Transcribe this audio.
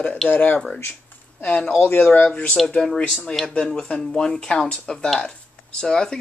That average. And all the other averages I've done recently have been within one count of that. So I think